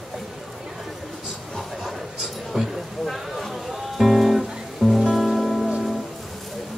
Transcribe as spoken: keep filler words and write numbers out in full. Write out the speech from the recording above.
喂。